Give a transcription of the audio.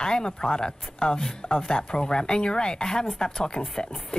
I am a product of that program. And you're right, I haven't stopped talking since.